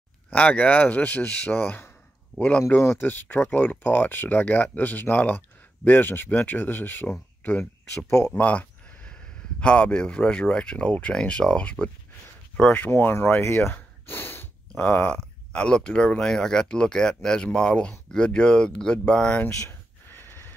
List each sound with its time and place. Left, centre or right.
0.3 s speech: centre
2.7 s speech: left; by 12.9 s centre
12.9 s speech: left
13.7 s a sound: left
14.7 s speech: centre
20.2 s train: left